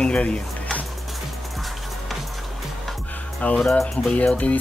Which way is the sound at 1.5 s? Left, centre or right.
Centre.